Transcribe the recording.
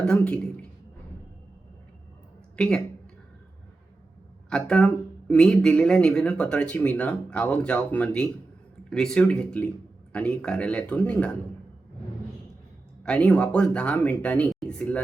धमकी दिली. ठीक आहे. आता मी दिलेल्या निवेदनपत्राची मी ना आवक जावकमध्ये रिसिप्ट घेतली आणि कार्यालयातून निघालो आणि वापस 10 मिनिटांनी जिल्हा.